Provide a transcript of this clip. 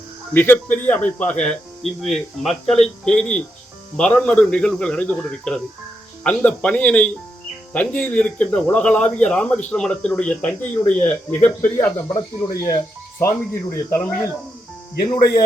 மிகப்பெரிய அமைப்பாக இன்று மக்களை தேடி மரம் நடும் நிகழ்வுகள் நடந்து கொண்டிருக்கிறது. அந்த பணியினை தஞ்சையில் இருக்கின்ற உலகளாவிய ராமகிருஷ்ண மடத்தினுடைய தஞ்சையினுடைய மிகப்பெரிய அந்த மடத்தினுடைய சுவாமிஜியினுடைய தலைமையில் என்னுடைய